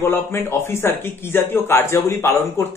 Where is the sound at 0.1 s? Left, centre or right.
Left.